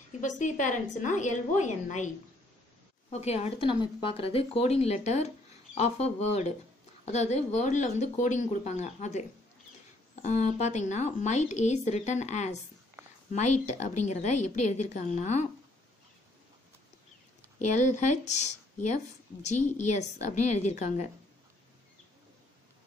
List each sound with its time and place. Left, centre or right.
0.2 s a woman's voice: left
10.2 s a woman's voice: left
17.6 s a woman's voice: left